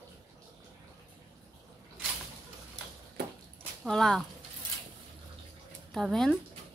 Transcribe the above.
Olha lá. Tá vendo?